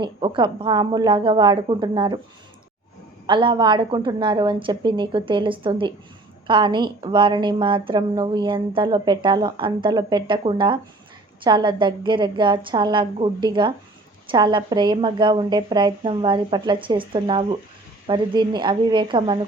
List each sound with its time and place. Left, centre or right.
0.0 s a woman's voice: centre
3.2 s a woman's voice: centre